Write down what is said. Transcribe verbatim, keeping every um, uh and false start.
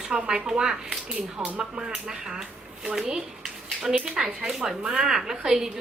ชอบไหมเพราะว่ากลิ่นหอมมากๆนะคะ ตัวนี้ตัวนี้พี่ต่ายใช้บ่อยมากและเคยรีวิว